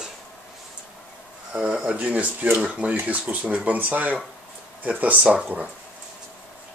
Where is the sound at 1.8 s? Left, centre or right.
Right.